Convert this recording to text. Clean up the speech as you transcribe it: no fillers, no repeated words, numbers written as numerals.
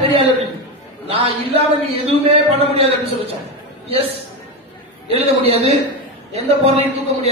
பெரிய ஆள் அப்படின்னு. நான் இல்லாம நீ எதுவுமே பண்ண முடியாது அப்படின்னு சொல்லிச்சான். எஸ், எழுத முடியாது, எந்த பொருளையும் தூக்க முடியாது.